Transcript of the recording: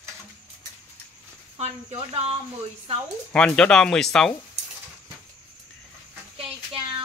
Hoành chỗ đo 16. Hoành chỗ đo 16. Cây cao.